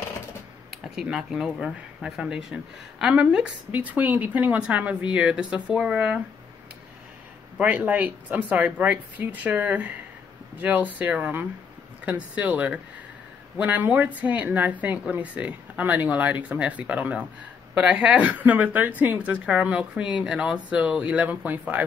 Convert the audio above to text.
I keep knocking over my foundation. I'm a mix between, depending on time of year, the Sephora Bright Lights, I'm sorry, Bright Future Gel Serum Concealer. When I'm more tan, and I think, let me see. I'm not even gonna lie to you because I'm half asleep, I don't know. But I have number 13, which is Caramel Cream, and also 11.5,